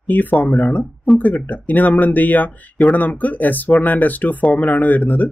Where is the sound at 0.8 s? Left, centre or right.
Centre.